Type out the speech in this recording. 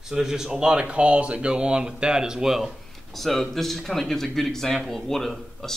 So there's just a lot of calls that go on with that as well. So this just kind of gives a good example of what a